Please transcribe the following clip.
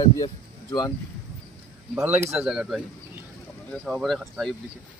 CRPF জোৱান। ভাল লাগিছে জেগাটো আহি। আপোনালোকে চাব পাৰে চাৰিওদিশে।